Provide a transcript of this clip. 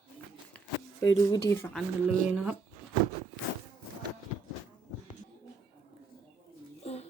ไปดูวิธีสานกันเลยนะครับ